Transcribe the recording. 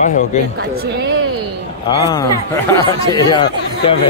¿O qué? Caché. Ah, sí, ya.